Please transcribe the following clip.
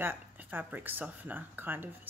That fabric softener kind of